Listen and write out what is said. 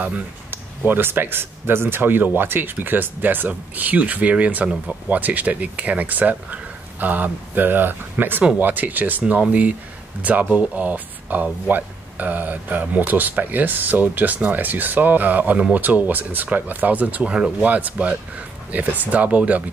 Well, the specs doesn't tell you the wattage because there's a huge variance on the wattage that they can accept. The maximum wattage is normally double of what the motor spec is. So just now, as you saw, on the motor was inscribed 1200 watts, but if it's double, there'll be